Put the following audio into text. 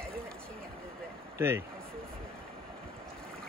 就很清凉，对不对？对。很舒服。